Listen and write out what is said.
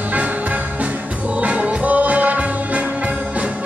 ผู้คน